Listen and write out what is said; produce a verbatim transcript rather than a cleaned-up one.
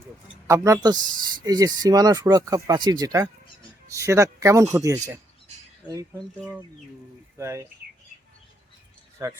আপনার তো স- এই যে সীমানা সুরক্ষা প্রাচীর যেটা, সেটা কেমন ক্ষতি হয়েছে? এইখান তো উম, প্রায় ষাট।